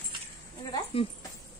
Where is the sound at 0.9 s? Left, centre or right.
Left.